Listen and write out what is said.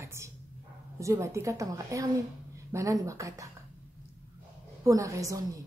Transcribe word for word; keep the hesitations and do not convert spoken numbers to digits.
Ozoyeba te ekatamaka heure nini, banani bakataka, mpo na raison nini.